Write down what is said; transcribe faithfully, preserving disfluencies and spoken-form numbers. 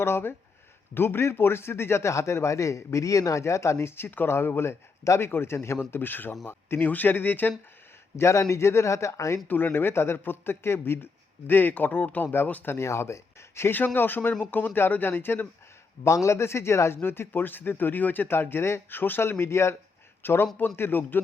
করা হবে। ধুবড়ির পরিস্থিতি যাতে হাতের বাইরে বেরিয়ে না যায় তা নিশ্চিত করা হবে বলে দাবি করেছেন হিমন্ত বিশ্ব শর্মা। তিনি হুঁশিয়ারি দিয়েছেন, যারা নিজেদের হাতে আইন তুলে নেবে তাদের প্রত্যেককে বিরুদ্ধে কঠোরতম ব্যবস্থা নেওয়া হবে। সেই সঙ্গে অসমের মুখ্যমন্ত্রী আরও জানিয়েছেন, বাংলাদেশে যে রাজনৈতিক পরিস্থিতি তৈরি হয়েছে তার জেরে সোশ্যাল মিডিয়ার চরমপন্থী লোকজন।